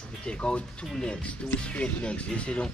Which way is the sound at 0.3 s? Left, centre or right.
Centre.